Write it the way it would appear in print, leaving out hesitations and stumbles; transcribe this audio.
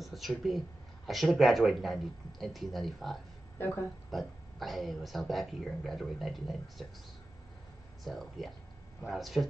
It should be. I should have graduated in 1995. Okay. But I was held back a year and graduated in 1996. So, yeah. When I was 15.